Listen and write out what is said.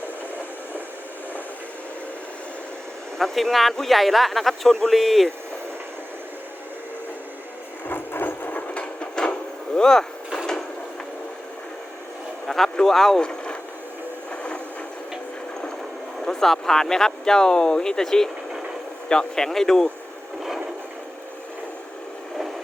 ครับทีมงานผู้ใหญ่ละนะครับชลบุรี นะครับดูเอา ทดสอบผ่านไหมครับ เจ้าฮิตาชิ เจาะแข็งให้ดู